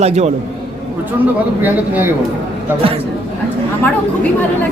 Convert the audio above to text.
লাগছে বলো? প্রচন্ড ভালো। প্রিয়াঙ্কা, তুমি আগে বলো, তারপর আমি বলবো। আচ্ছা, আমারও খুবই ভালো।